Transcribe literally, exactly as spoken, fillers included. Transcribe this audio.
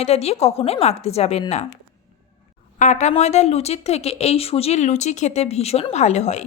ময়দা দিয়ে কখনোই মাখতে যাবেন না। আটা ময়দার লুচির থেকে এই সুজির লুচি খেতে ভীষণ ভালো হয়।